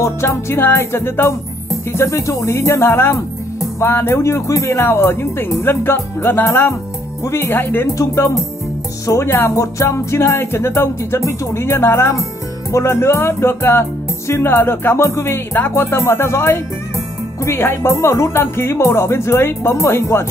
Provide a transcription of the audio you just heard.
192 Trần Nhân Tông, thị trấn Vĩnh Trụ, Lý Nhân, Hà Nam. Và nếu như quý vị nào ở những tỉnh lân cận gần Hà Nam, quý vị hãy đến trung tâm số nhà 192 Trần Nhân Tông, thị trấn Vĩnh Trụ, Lý Nhân, Hà Nam. Một lần nữa xin được cảm ơn quý vị đã quan tâm và theo dõi. Quý vị hãy bấm vào nút đăng ký màu đỏ bên dưới, bấm vào hình quả.